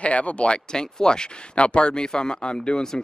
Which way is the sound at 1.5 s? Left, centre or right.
Left.